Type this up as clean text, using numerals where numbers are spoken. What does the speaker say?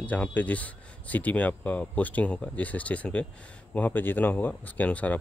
जहाँ पे जिस सिटी में आपका पोस्टिंग होगा, जिस स्टेशन पे, वहाँ पे जितना होगा उसके अनुसार।